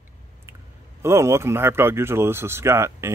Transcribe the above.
Hello and welcome to HyperDog Digital. This is Scott,